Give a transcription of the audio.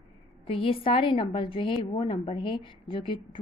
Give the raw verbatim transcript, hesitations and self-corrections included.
तो ये सारे नंबर जो है वो नंबर है जो कि।